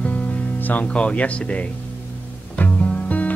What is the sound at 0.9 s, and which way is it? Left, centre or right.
Speech, left.